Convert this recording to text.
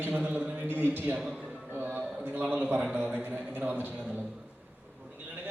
എന്നുള്ളതിന് വേണ്ടി വെയിറ്റ് ചെയ്യാണ്. നിങ്ങളാണല്ലോ പറയേണ്ടത് അതെങ്ങനെ എങ്ങനെ വന്നിട്ടുണ്ട് എന്നുള്ളത്. നിങ്ങളുടെ.